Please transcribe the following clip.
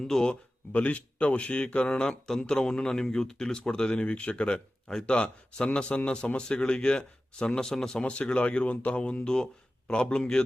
ಒಂದು ಬಲಿಷ್ಠ ವಶೀಕರಣ ತಂತ್ರವನ್ನು ನಾನು ನಿಮ್ಗೆ ಇವತ್ತು ತಿಳಿಸ್ಕೊಡ್ತಾ ಇದ್ದೀನಿ ವೀಕ್ಷಕರೇ, ಆಯ್ತಾ? ಸಣ್ಣ ಸಣ್ಣ ಸಮಸ್ಯೆಗಳಿಗೆ, ಸಣ್ಣ ಸಣ್ಣ ಸಮಸ್ಯೆಗಳಾಗಿರುವಂತಹ ಒಂದು ಪ್ರಾಬ್ಲಮ್ಗೆ.